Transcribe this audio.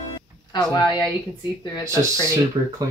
Oh wow, yeah, you can see through it. That's It's just pretty. Super clean.